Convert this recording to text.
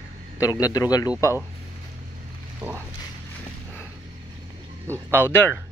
Durog na durog ang lupa oh. Oh. Powder.